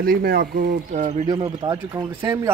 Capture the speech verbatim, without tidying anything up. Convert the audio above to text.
पहले ही मैं आपको वीडियो में बता चुका हूँ कि सेम।